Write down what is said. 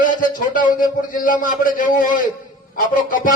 છે. છોટા ઉદેપુર જિલ્લામાં આપણે જવું હોય, આપણો કપાસ.